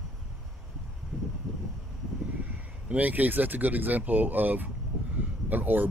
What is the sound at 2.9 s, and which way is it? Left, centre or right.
Speech, right.